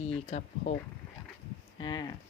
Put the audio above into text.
4 กับ 6